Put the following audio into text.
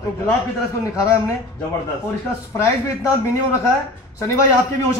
तो गुलाब की तरह इसको निखारा है हमने, जबरदस्त। और इसका प्राइस भी इतना मिनिमम रखा है। सनी भाई आपके भी होश।